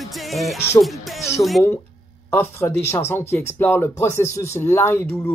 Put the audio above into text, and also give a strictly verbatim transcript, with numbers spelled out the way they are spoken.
Euh, Shomo offre des chansons qui explorent le processus lent et douloureux.